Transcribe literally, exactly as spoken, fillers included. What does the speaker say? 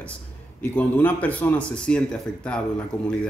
Y cuando una persona se siente afectada en la comunidad,